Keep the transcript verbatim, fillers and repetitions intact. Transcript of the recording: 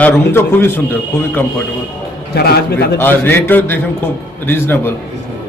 আর room তো খুবই সুন্দর, খুবই কমফোর্টেবল। যারা আসবে তাদের আর রেটও দেখুন খুব রিজনেবল।